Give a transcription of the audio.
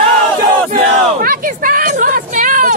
होश में आओ। पाकिस्तान होश में आओ।